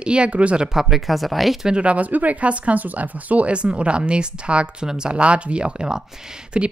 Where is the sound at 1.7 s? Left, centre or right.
Right.